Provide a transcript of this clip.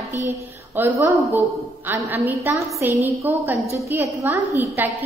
आती है और वह अमिता, सैनिकों, कंचुकी अथवा हिता की।